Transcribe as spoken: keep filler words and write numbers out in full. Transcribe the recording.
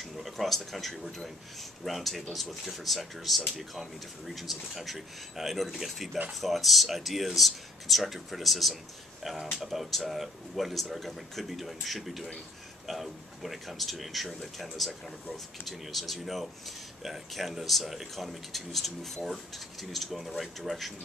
Across the country, we're doing roundtables with different sectors of the economy, different regions of the country, uh, in order to get feedback, thoughts, ideas, constructive criticism uh, about uh, what it is that our government could be doing, should be doing, uh, when it comes to ensuring that Canada's economic growth continues. As you know, uh, Canada's uh, economy continues to move forward, continues to go in the right direction.